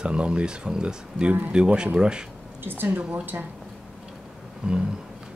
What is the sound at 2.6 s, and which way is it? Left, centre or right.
Speech, right.